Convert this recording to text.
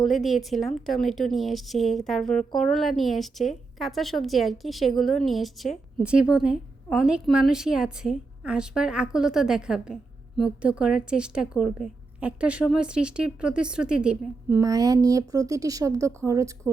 বলে দিয়েছিলাম, টমেটো নিয়ে এসছে, তারপর করলা নিয়ে এসছে, কাঁচা সবজি আর কি, সেগুলো নিয়ে এসছে। জীবনে অনেক মানুষই আছে আসবার আকুলতা দেখাবে, মুগ্ধ করার চেষ্টা করবে, একটা সময় সৃষ্টির প্রতিশ্রুতি দিবে, মায়া নিয়ে প্রতিটি শব্দ খরচ।